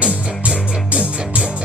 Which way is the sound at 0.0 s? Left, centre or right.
Right.